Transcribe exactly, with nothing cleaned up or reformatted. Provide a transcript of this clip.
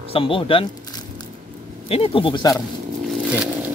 Sembuh dan ini tumbuh besar. Nih.